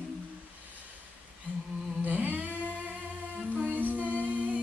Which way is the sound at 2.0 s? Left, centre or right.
Right.